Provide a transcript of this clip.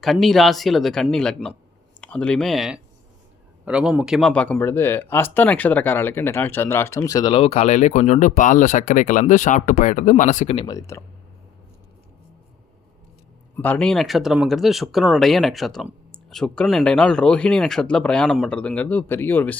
கன்னி ராசி அல்லது கன்னி லக்னம், அதுலேயுமே ரொம்ப முக்கியமாக பார்க்கும் பொழுது அஸ்த நட்சத்திரக்காரர்களுக்கு இந்த நாள் சந்திராஷ்டம். சிதளவு காலையிலே கொஞ்சோண்டு பாலில் சர்க்கரை கலந்து சாப்பிட்டு போயிடுறது மனசுக்கு நிம்மதி தரும். பரணி நட்சத்திரம்ங்கிறது சுக்கிரனுடைய நட்சத்திரம். சுக்கிரன் இன்றைய நாள் ரோஹிணி நட்சத்திரத்தில் பிரயாணம் பண்ணுறதுங்கிறது பெரிய ஒரு